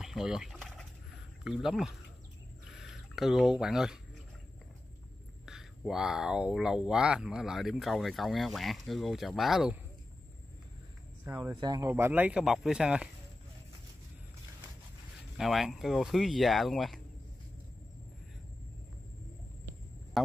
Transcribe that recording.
Rồi rồi, dữ lắm mà. Cá rô các bạn ơi. Wow, lâu quá mở lại điểm câu này câu nha các bạn. Cá rô chà bá luôn. Sao đây Sang? Thôi bạn lấy cái bọc đi Sang ơi. Nè bạn, cái rô thứ già luôn bạn.